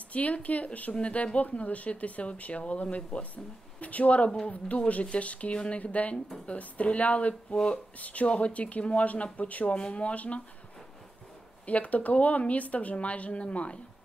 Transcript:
Стільки, щоб, не дай Бог, не лишитися взагалі голими й босими. Вчора був дуже тяжкий у них день. Стріляли з чого тільки можна, по чому можна. Як такого міста вже майже немає.